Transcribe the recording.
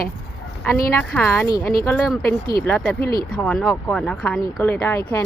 อันนี้นะคะนี่อันนี้ก็เริ่มเป็นกลีบแล้วแต่พี่หลิถอนออกก่อนนะคะ นี่ก็เลยได้แค่